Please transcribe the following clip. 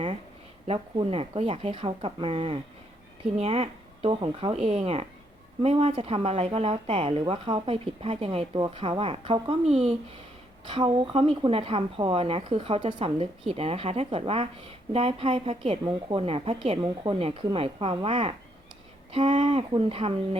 แล้วคุณน่ะก็อยากให้เขากลับมา ทีเนี้ยตัวของเขาเองอ่ะ ไม่ว่าจะทำอะไรก็แล้วแต่หรือว่าเขาไปผิดพลาดยังไงตัวเขาอ่ะเขามีคุณธรรมพอนะคือเขาจะสำนึกผิดนะคะ ถ้าเกิดว่าได้ไพ่พระเกศมงคลน่ะพระเกศมงคลเนี่ยคือหมายความว่า ถ้าคุณทำใน